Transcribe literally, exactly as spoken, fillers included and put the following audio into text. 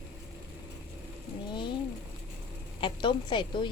นี่ แอบต้มใส่ตู้